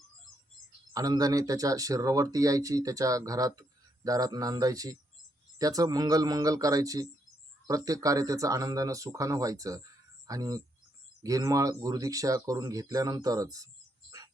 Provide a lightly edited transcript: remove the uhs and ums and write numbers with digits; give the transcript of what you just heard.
आनंदाने त्याच्या शरीरावरती यायची, त्याच्या घरात दारात नांदायची, त्याचं मंगल मंगल करायची. प्रत्येक कार्य त्याचं आनंदानं सुखानं व्हायचं. आणि गेनमाळ गुरुदीक्षा करून घेतल्यानंतरच.